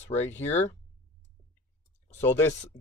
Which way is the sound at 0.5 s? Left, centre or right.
Left.